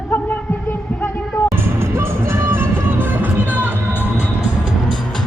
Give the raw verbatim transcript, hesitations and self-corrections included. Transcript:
윤석열 퇴진 비상행동.